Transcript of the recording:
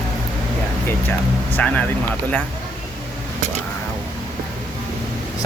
Yan, ketchup. Saan natin mga tol ha? Wow.